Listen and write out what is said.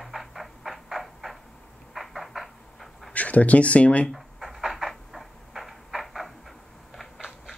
Acho que tá aqui em cima, hein?